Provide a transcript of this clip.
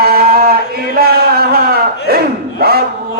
ইলাহা ইল্লাল্লাহ।